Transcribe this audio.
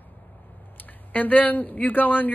And then you go on